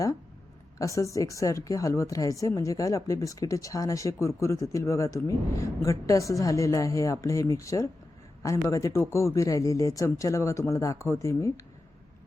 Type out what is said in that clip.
असंच एकसारखे हलवत राहायचे, म्हणजे काय आपले बिस्किटं छान असे कुरकुरीत होतील. बघा तुम्ही, घट्ट असं झालेलं आहे आपलं हे मिक्सचर. आणि बघा ते टोकं उभी राहिलेली आहे चमच्याला, बघा तुम्हाला दाखवते मी.